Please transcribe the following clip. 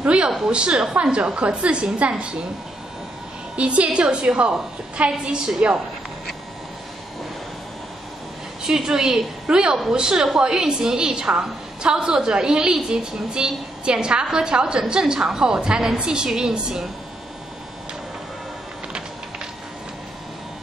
如有不适，患者可自行暂停。一切就绪后开机使用。需注意，如有不适或运行异常，操作者应立即停机，检查和调整正常后才能继续运行。